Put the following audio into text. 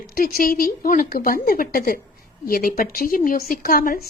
வெற்றி செய்தி உனக்கு வந்துவிட்டது. எதை பற்றியும் யோசிக்காமல்.